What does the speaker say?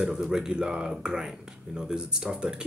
Of the regular grind. You know, there's stuff that